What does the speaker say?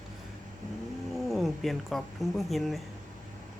โอ้เปลี่ยนกรอบผมเพิ่งเห็นเลย